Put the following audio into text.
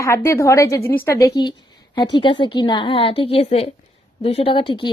হাত দিয়ে ধরে যে জিনিসটা দেখি, হ্যাঁ ঠিক আছে কি না, হ্যাঁ ঠিকই আছে, 200 টাকা ঠিকই।